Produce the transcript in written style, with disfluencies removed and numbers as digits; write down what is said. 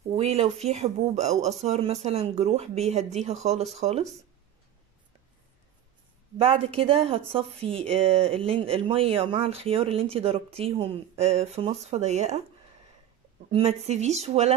ولو في حبوب أو اثار مثلا جروح بيهديها خالص خالص. بعد كده هتصفي المية مع الخيار اللي انتي ضربتيهم في مصفى ضيقة. ما تسيبيش ولا.